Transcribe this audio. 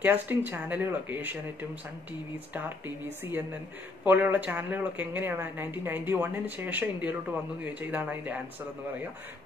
Casting ചാനലുകളൊക്കെ ഏഷ്യാനെറ്റും sun TV, star TV, CNN പോലെയുള്ള ചാനലുകളൊക്കെ എങ്ങനെയാണ് 1991-ന് ശേഷം ഇന്ത്യയിലോട്ട് വന്നു എന്ന് ചോദിച്ചാൽ ഇതാണ് അതിന്റെ ആൻസർ എന്ന് പറയുക.